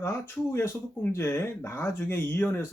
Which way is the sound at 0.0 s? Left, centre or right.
Left.